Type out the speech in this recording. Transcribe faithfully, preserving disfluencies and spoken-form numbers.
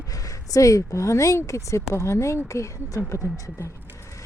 Цей поганенький, цей поганенький. Ну, там подивимося далі.